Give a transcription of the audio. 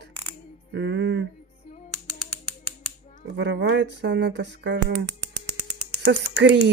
Вырывается она, так скажем, со скрипом.